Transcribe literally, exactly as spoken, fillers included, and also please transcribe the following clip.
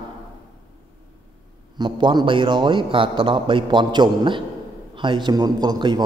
មួយពាន់បីរយបាទទៅដល់បីពាន់ជុំណាហើយចំនួនបុកតង្កី។